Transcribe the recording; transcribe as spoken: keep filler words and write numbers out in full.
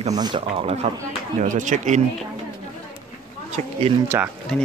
กำลังจะออกแล้วครับ เดี๋ยวจะเช็คอิน เช็คอินจากที่นี่。